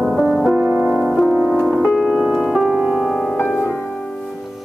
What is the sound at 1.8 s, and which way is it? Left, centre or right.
Piano, centre.